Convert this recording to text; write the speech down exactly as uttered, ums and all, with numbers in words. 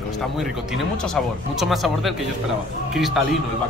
Está muy rico, tiene mucho sabor, mucho más sabor del que yo esperaba. Cristalino el bacalao.